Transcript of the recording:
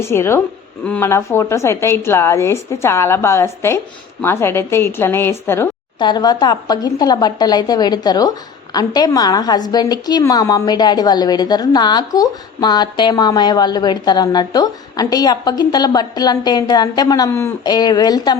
చేసిర్రు. మన ఫొటోస్ అయితే ఇట్లా చేస్తే చాలా బాగా వస్తాయి. మా సైడ్ అయితే ఇట్లనే చేస్తారు. తర్వాత అప్పగింతల బట్టలు అయితే పెడతారు. అంటే మన హస్బెండ్కి మా మమ్మీ డాడీ వాళ్ళు పెడతారు, నాకు మా అత్తయ్య మామయ్య వాళ్ళు పెడతారు అన్నట్టు. అంటే ఈ అప్పగింతల బట్టలు అంటే ఏంటిదంటే మనం వెళ్తాం.